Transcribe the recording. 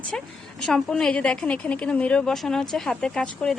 সম্পূর্ণ এই যে দেখেন এখানে কিন্তু মিরর বসানো হচ্ছে, হাতে কাজ করে।